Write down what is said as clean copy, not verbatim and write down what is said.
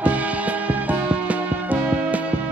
(no speech)